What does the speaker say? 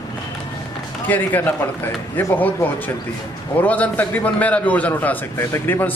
Carry करना पड़ता है। ये बहुत बहुत चलती है और वज़न तकरीबन मेरा भी वज़न उठा सकता है, तकरीबन।